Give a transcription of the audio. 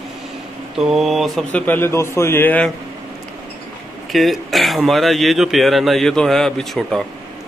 तो सबसे पहले दोस्तों ये है कि हमारा ये जो पेयर है ना, ये तो है अभी छोटा।